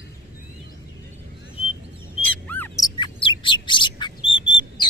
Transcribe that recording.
(no speech)